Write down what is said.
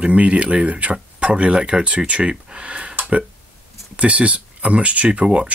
Immediately, which I probably let go too cheap, but this is a much cheaper watch.